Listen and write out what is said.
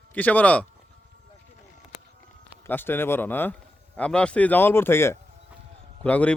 কিসে পড়ো? ক্লাস 10-এ পড়ো না? আমরা আসছি জামালপুর থেকে ঘোরাঘুরি।